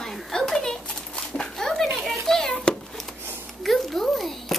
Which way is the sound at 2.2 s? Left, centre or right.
Centre.